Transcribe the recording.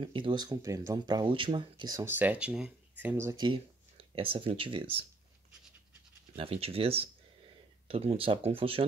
E duas com prêmio. Vamos para a última, que são 7, né? Temos aqui essa 20 vezes. Na 20 vezes, todo mundo sabe como funciona.